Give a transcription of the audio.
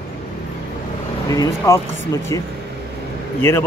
Dediğimiz alt kısmındaki yere.